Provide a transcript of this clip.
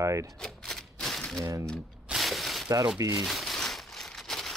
And that'll be